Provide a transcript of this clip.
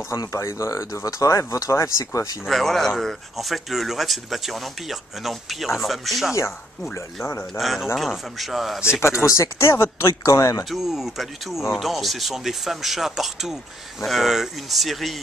En train de nous parler de votre rêve. Votre rêve, c'est quoi finalement? Ben voilà, en fait, le rêve, c'est de bâtir un empire de femmes chats. Ouh là là là là là. Un empire de femmes chats. C'est pas trop sectaire votre truc quand même? Pas du tout, pas du tout. Non, ce sont des femmes chats partout. Une série.